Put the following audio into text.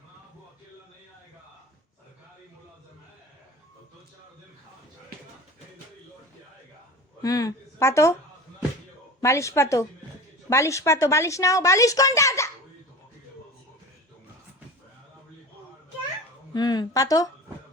পাতো, বালিশ পাতো, বালিশ পাতো, বালিশ নাও, বালিশ কোনটা? পাতো।